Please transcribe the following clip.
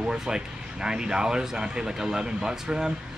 Worth like $90, and I paid like 11 bucks for them.